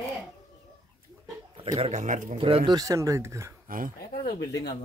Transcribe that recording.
आता घर घालणार पण. प्रदूषण रहित घर. हा. काय करायचं बिल्डिंग?